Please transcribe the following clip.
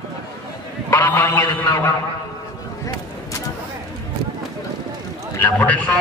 बना पाएंगे देखना होगा।